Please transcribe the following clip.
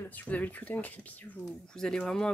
Si vous avez le Cute and Creepy, vous allez vraiment